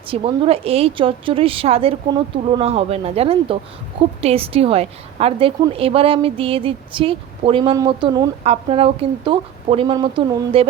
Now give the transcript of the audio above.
বন্ধুরা, এই চচ্চড়ির স্বাদের কোনো তুলনা হবে না, জানেন তো, খুব টেস্টি হয়। আর দেখুন, এবারে আমি দিয়ে দিচ্ছি পরিমাণ মতো নুন। আপনারাও কিন্তু পরিমাণ মতো নুন দেবেন।